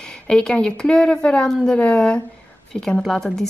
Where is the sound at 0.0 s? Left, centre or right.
Centre.